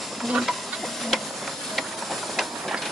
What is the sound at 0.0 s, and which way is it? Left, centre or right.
Stir, centre.